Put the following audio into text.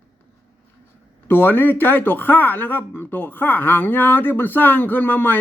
ตั๋วนี้ใจ๊ตั๋วคะนะครับ ตั๋วคะหางยาวตี้มันสร้างขึ้นมาใหม่